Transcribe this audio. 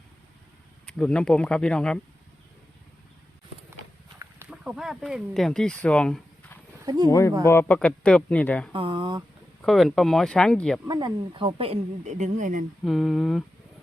หลุนน้ำผมครับพี่น้องครับ มันเขาพาเป็น แต้มที่สอง เขานี่ โอ้ยบอปลากระเติบนี่แหละ อ๋อ เขาเอิ้นปลาหมอช้างเหยียบ มันอันเขาไปอันดึงไงนั่น อืม